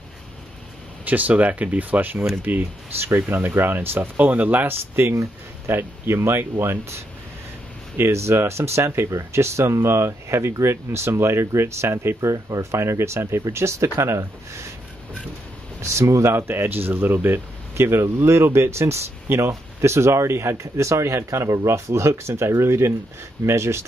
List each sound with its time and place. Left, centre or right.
1.0 s speech: right
3.0 s speech: right
4.2 s speech: right
5.0 s speech: right
5.7 s speech: right
8.0 s speech: right
12.2 s speech: right
15.8 s speech: right
16.3 s speech: right